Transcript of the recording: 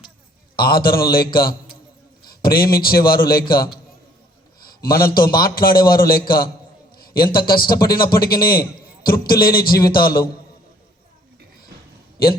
ఆదరణ లేక, ప్రేమించేవారు లేక, మనతో మాట్లాడేవారు లేక, ఎంత కష్టపడినప్పటికీ తృప్తి లేని జీవితాలు. ఎంత.